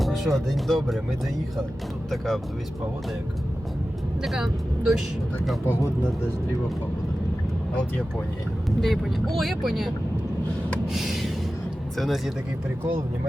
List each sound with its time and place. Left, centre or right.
0.0 s speech: centre
2.0 s speech: centre
4.2 s speech: centre
5.6 s speech: left
8.8 s speech: centre
10.8 s a sound: centre
11.9 s speech: centre